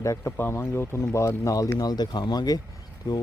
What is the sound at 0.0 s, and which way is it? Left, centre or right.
Speech, left.